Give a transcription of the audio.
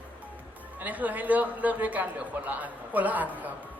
อันนี้คือให้เลือกเลือกด้วยกันหรือคนละอันครับ คนละอันครับ